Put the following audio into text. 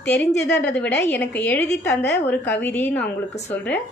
தெரிஞ்சதுன்றதை விட எனக்கு எழுதி தந்த ஒரு கவிதையை நான் உங்களுக்கு சொல்கிறேன்.